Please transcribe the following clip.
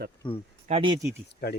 काडी येते ती. काडी.